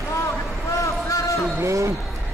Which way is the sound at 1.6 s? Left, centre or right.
Right.